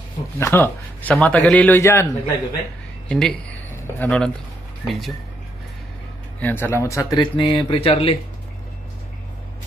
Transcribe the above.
No, sa mga Tagaliloy dyan. Nag-live ka ba? Hindi. Ano lang to? Video. Ayan, salamat sa treat ni Pre Charlie.